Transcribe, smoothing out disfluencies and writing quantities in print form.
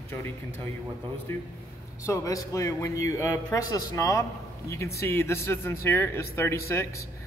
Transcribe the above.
Jody can tell you what those do. So basically, when you press this knob, you can see this distance here is 36.